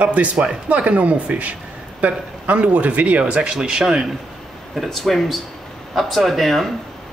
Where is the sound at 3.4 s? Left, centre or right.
Centre.